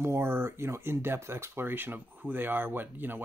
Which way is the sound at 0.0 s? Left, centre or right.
Right.